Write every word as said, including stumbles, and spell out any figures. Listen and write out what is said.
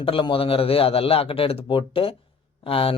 சென்டரில் முதங்கிறது அதெல்லாம் அக்கட்டை எடுத்து போட்டு.